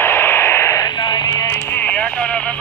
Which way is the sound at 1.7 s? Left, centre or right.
Left.